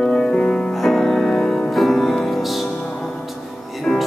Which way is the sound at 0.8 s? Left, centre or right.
Centre.